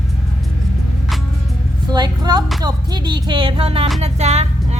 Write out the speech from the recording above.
สวยครบจบที่ DK เท่านั้นนะจ๊ะ